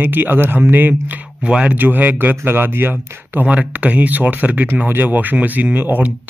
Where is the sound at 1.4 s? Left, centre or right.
Centre.